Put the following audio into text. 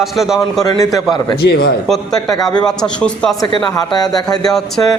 আসলে দহন করে নিতে পারবে। জি ভাই। প্রত্যেকটা গাভী বাচ্চা সুস্থ আছে কিনা হাঁটায়া দেখাই দেওয়া হচ্ছে।